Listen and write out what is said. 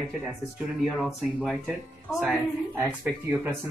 As a student, you are also invited. So I expect your presence.